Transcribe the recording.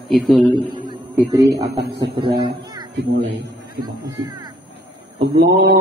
Idul Fitri akan segera dimulai. Terima kasih. Allah.